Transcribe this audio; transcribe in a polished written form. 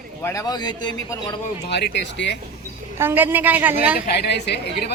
वडापाव घेतोय मी, पण वडापाव भारी टेस्टी आहे. अंगदने काय खाल्लं? फ्राईड राईस आहे इकडे.